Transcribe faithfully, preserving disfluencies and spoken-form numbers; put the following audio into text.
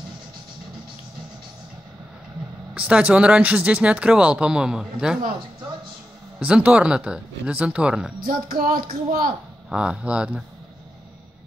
Кстати, он раньше здесь не открывал, по-моему, да? Открывал. Зенторна-то? Или Зенторна? Затка открывал. А, ладно.